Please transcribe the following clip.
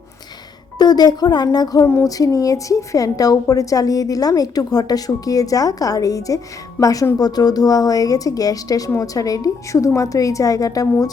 তো দেখো রান্নাঘর মুছে নিয়েছি, ফ্যানটা উপরে চালিয়ে দিলাম, একটু ঘরটা শুকিয়ে যাক। আর এই যে বাসনপত্র ধোয়া হয়ে গেছে, গ্যাস ট্যাস মোছা রেডি, শুধুমাত্র এই জায়গাটা।